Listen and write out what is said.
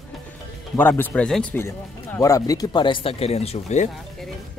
Bora abrir os presentes, filha? Bora abrir que parece que tá querendo chover. Tá querendo.